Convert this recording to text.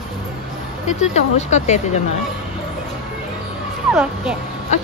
で、つーちゃん欲しかったやつじゃない？そうだっけ？あ。